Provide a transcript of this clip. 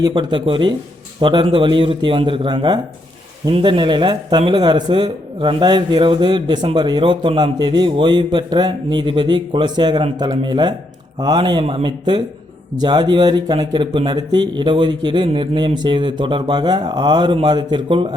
அதிகப்படுத்த கோரி தொடர்ந்து வலியுறுத்தி வந்திருக்கிறாங்க. இந்த நிலையில் தமிழக அரசு 2020 டிசம்பர் 21ஆம் தேதி ஓய்வு பெற்ற நீதிபதி குலசேகரன் தலைமையில் ஆணையம் அமைத்து ஜாதிவாரி கணக்கெடுப்பு நடத்தி இடஒதுக்கீடு நிர்ணயம் செய்வது தொடர்பாக 6 மாதத்திற்குள்.